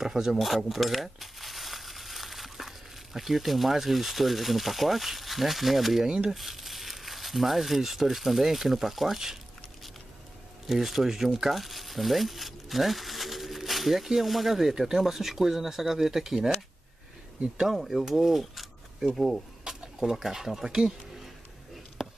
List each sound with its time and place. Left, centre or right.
0.0 s speech: centre
10.7 s speech: centre
17.6 s speech: centre
19.7 s a sound: right
20.2 s speech: centre
22.0 s a sound: centre